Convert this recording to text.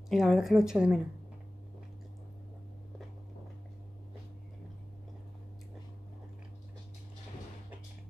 Y la verdad es que lo echo de menos.